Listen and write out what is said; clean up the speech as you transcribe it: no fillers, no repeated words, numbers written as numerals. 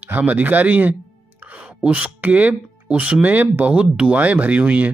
हम अधिकारी हैं। उसमें बहुत दुआएं भरी हुई हैं।